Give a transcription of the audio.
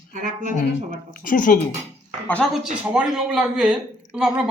আর আপনাদেরও সবার পছন্দ। সুস্বাদু। আশা করছি সবারই লোভ লাগবে। তবে আপনার।